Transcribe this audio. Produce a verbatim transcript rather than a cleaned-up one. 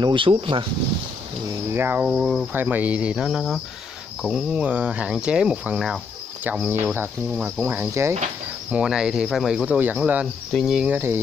Nuôi suốt mà rau khoai mì thì nó nó, nó cũng hạn chế một phần nào, trồng nhiều thật nhưng mà cũng hạn chế. Mùa này thì khoai mì của tôi vẫn lên, tuy nhiên thì.